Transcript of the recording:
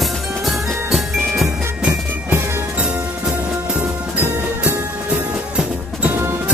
(no speech)